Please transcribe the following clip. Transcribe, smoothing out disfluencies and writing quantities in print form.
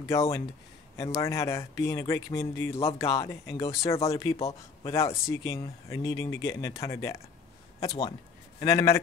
Go and learn how to be in a great community, love God, and go serve other people without seeking or needing to get in a ton of debt. That's one. And then a medical